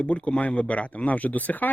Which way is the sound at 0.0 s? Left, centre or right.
Left.